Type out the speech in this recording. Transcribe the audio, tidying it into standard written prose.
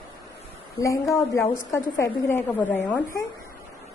लहंगा और ब्लाउज का जो फैब्रिक रहेगा वो रेयॉन है।